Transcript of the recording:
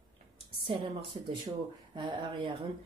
Ssarameɣ s d acu aɣ-yaɣen.